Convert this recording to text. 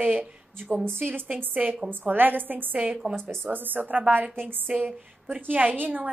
De como os filhos têm que ser, como os colegas têm que ser, como as pessoas do seu trabalho têm que ser, porque aí não é